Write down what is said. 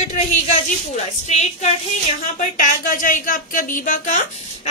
रहेगा जी, पूरा straight cut है। यहाँ पर टैग आ जाएगा आपका बीबा का।